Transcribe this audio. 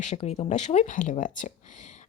আশা করি তোমরা সবাই ভালো আছো।